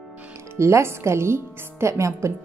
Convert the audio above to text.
Last sekali, step yang penting.